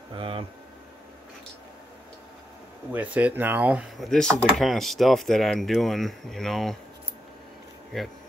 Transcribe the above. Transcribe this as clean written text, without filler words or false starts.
With it now. This is the kind of stuff that I'm doing, you know. I got